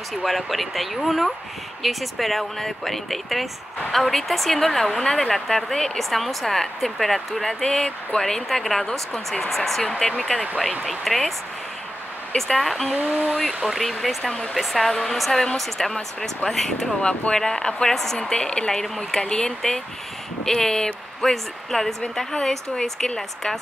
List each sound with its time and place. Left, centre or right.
0.2 s speech: centre
7.6 s speech: centre
12.4 s speech: centre
12.9 s speech: right
13.7 s speech: centre
17.4 s speech: centre